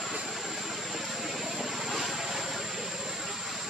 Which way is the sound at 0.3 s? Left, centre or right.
Centre.